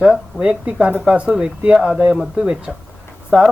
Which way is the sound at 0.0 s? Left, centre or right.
Centre.